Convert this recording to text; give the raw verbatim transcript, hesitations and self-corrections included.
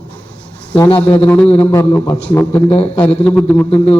ഞാൻ അദ്ദേഹത്തിനോട് വിവരം പറഞ്ഞു, ഭക്ഷണത്തിന്റെ കാര്യത്തിൽ ബുദ്ധിമുട്ടുണ്ട്.